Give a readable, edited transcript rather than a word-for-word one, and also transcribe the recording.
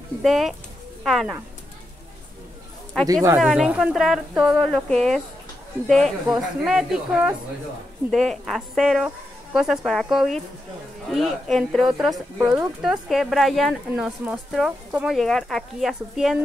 De Ana. Aquí es donde van a encontrar todo lo que es de cosméticos, de acero, cosas para COVID y entre otros productos que Brian nos mostró cómo llegar aquí a su tienda.